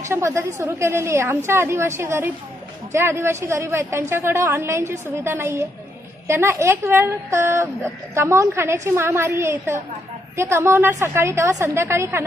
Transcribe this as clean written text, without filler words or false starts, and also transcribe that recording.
शिक्षण पद्धती सुरू केलेली आहे. आमच्या आदिवासी गरीब, जे आदिवासी गरीब आहेत त्यांच्याकडं ऑनलाईनची सुविधा नाही आहे. त्यांना एक वेळ कमावून खाण्याची महामारी आहे इथं. ते कमावणार सकाळी तेव्हा संध्याकाळी खाणार.